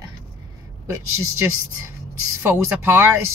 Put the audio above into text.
which is just falls apart. It's